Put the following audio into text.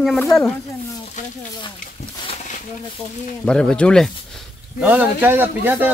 Doña Marcela. Entonces no, por eso lo recogí. Barre pechule. No, la muchacha de la piñata.